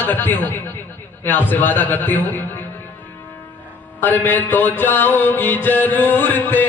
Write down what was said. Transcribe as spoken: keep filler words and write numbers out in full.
करती हूँ, मैं आपसे वादा करती हूँ, अरे मैं तो जाऊंगी जरूर।